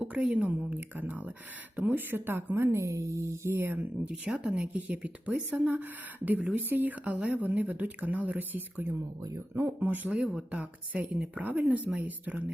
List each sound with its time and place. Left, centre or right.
0.0 s a woman's voice: right
2.7 s a sound: right
3.5 s speech: right
4.0 s speech: centre